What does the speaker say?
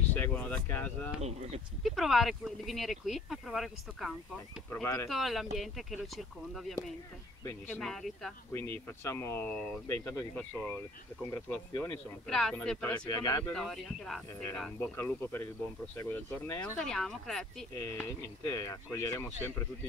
Seguono da casa. Di provare, di venire qui a provare questo campo. Ecco, provare. E tutto l'ambiente che lo circonda, ovviamente. Benissimo. Che merita. Quindi facciamo, beh, intanto ti faccio le congratulazioni, insomma, per la seconda vittoria qui a Gaberone. Vittoria. Grazie, grazie. Un bocca al lupo per il buon proseguo del torneo. Speriamo, crepi. E niente, accoglieremo sempre tutti.